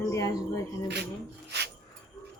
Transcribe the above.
দিয়ে আসবো, এখানে দেবো।